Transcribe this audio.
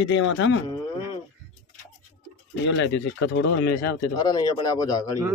देवा था मैं। यो ले दियो सिक्का थोड़ा और मेरे हिसाब से तो। अरे नहीं, अपने आप हो जा खड़ी।